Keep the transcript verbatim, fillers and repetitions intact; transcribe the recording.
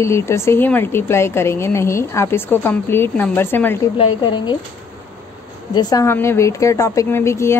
Litre से ही multiply करेंगे, नहीं, आप इसको कंप्लीट नंबर से मल्टीप्लाई करेंगे, जैसा हमने वेट के टॉपिक में भी किया।